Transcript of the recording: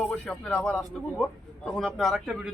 অবশ্যই আপনারা আবার আসতে বলবো, তখন আপনি আরেকটা ভিডিও।